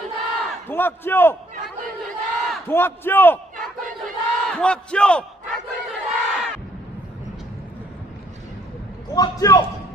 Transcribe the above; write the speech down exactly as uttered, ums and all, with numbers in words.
동학지역! 동학지역! 동학지역! 동학지역!